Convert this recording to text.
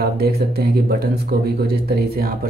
आप देख सकते हैं कि बटन्स को भी कुछ इस तरीके से यहाँ पर।